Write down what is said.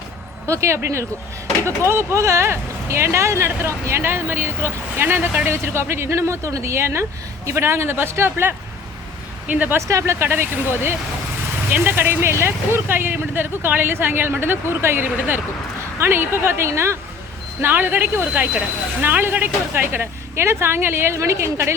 Okay அப்படின்னு இருக்கும். இப்போ போக போக ஏன்டா இது நடத்துகிறோம், ஏன்டா இது மாதிரி இருக்கிறோம், ஏன்டா இந்த கடை வச்சுருக்கோம் அப்படின்னு என்னென்னமோ தோணுது. ஏன்னா இப்போ நாங்கள் இந்த பஸ் ஸ்டாப்பில் கடை வைக்கும்போது எந்த கடையுமே இல்லை, கூறு காய்கறி மட்டும்தான் இருக்கும். காலையில் சாயங்காலம் மட்டும்தான் கூறு காய்கறி மட்டும்தான் இருக்கும். ஆனால் இப்போ பார்த்தீங்கன்னா 4 கடைக்கு ஒரு காய்கடை, 4 கடைக்கு ஒரு காய்கடை. ஏன்னா சாயங்காலம் 7 மணிக்கு எங்கள் கடையில்.